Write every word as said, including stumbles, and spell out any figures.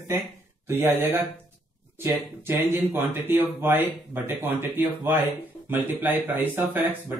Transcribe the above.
सकते हैं। तो ये आ जाएगा change in quantity of Y बटे quantity of Y multiply price of X।